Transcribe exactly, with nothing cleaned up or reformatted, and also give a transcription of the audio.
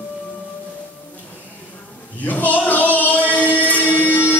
Yo.